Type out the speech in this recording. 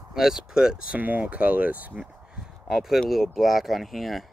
Let's put some more colors. I'll put a little black on here.